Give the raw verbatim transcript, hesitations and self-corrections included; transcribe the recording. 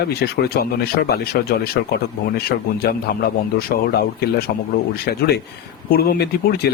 বিশেষ করে চন্দনেশ্বর, বালেশ্বর, জলেশ্বর, কটক, ভুবনেশ্বর, গঞ্জাম, ধামরা বন্দর সহ রাউরকেল্লা, সমগ্র ওড়িশা জুড়ে পূর্ব মেদিনীপুর জেলা।